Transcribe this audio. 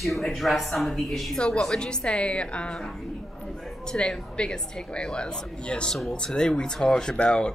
To address some of the issues. So what would you say today's biggest takeaway was? Yeah, so well, today we talked about